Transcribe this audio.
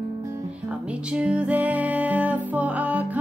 I'll meet you there for our